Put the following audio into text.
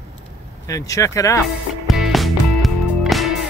And check it out.